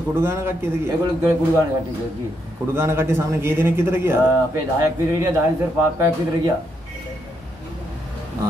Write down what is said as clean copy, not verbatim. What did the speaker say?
කුඩු ගාන කට්ටියද ගියේ? ඒගොල්ලෝ කුඩු ගාන කට්ටිය ගියේ. කුඩු ගාන කට්ටිය සාමාන්‍යයෙන් කී දෙනෙක් විතර ගියාද? අපේ 10ක් විතර ගියා, 10 විතර 5ක් 6ක් විතර ගියා.